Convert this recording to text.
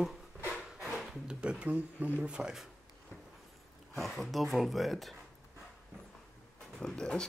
To the bedroom number 5. Have a double bed, a desk.